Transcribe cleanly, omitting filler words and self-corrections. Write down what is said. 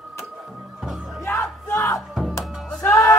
やった。